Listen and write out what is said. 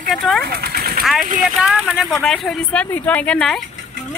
মাৰ্কেটৰ আৰ্হি এটা মানে বনাই থৈ দিছে, ভিতৰত এনেকৈ নাই।